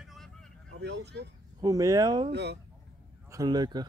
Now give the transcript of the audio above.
Heb je alles goed? Goed met jou? Ja. Gelukkig.